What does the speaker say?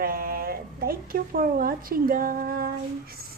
Thank you for watching, guys.